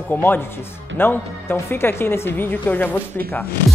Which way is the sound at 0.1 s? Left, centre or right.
Left.